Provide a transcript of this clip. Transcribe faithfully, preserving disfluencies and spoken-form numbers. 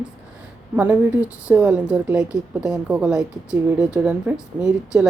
మన వీడియో చూసే వాళ్ళు ఇంతవరకు లైక్ ఇవ్వకపోతే కనుక ఒక లైక్ ఇచ్చి వీడియో చూడండి ఫ్రెండ్స్. మీరు ఇచ్చే.